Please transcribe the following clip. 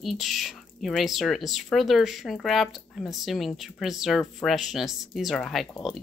Each eraser is further shrink wrapped, I'm assuming to preserve freshness. These are a high quality